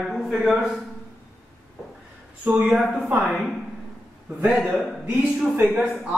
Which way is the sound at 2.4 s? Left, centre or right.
Right.